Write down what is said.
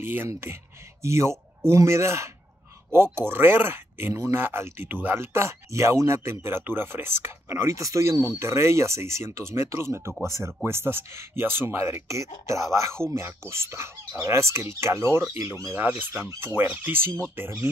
Caliente y o húmeda, o correr en una altitud alta y a una temperatura fresca. Bueno, ahorita estoy en Monterrey a 600 metros, me tocó hacer cuestas y a su madre, qué trabajo me ha costado. La verdad es que el calor y la humedad están fuertísimo.